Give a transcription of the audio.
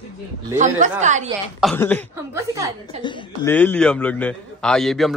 ले हमको सिखा रही है, हमको सिखा रही है, चलिए। ले लिया हम लोग ने। हाँ ये भी हम।